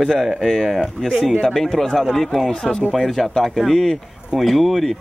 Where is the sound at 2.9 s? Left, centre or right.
Centre.